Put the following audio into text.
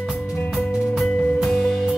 (no speech)